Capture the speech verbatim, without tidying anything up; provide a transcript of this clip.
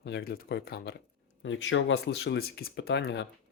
як для такої камери. Якщо у вас лишились якісь питання,